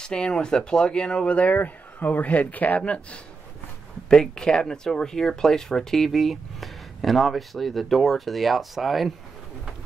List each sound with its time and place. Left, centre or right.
0.0 s speech: centre